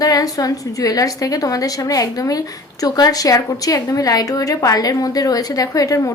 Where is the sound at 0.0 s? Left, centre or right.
Left.